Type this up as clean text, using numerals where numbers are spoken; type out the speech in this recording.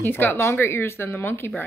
He's got longer ears than the monkey, Brian.